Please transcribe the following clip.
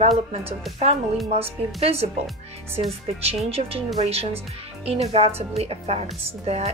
Development of the family must be visible, since the change of generations inevitably affects the